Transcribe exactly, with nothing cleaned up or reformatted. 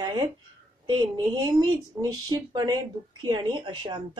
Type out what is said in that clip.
आहेत, ते नेहमीच निश्चितपणे दुःखी आणि अशांत.